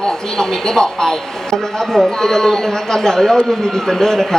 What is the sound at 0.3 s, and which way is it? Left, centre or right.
A woman's voice, centre.